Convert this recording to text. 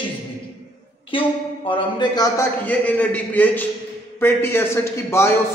चीज भी। क्यों? और हमने कहा था कि ये NADPH fatty acid की बायो।